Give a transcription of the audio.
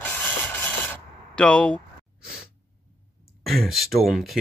Dull. Storm.